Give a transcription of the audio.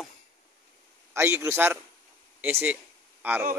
Hay que cruzar ese árbol.